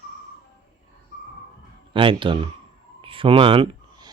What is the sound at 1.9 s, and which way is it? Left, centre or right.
Speech, right.